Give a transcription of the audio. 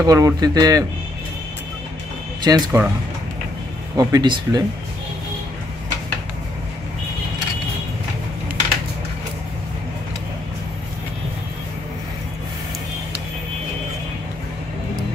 পরবর্তীতে চেঞ্জ করা, copy display.